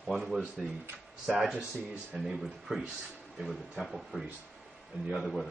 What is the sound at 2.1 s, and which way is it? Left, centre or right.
Speech, centre.